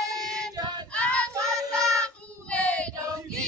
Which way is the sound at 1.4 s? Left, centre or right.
Centre.